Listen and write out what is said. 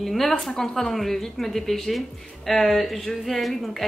Il est 9h53 donc je vais vite me dépêcher. Je vais aller donc à